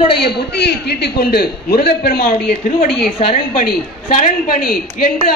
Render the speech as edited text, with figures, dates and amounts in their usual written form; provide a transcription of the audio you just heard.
உன்னுடைய புத்தியை தீட்டிக் கொண்டு முருகப்பெருமானுடைய திருவடியை சரண் பணி சரண் பணி என்று.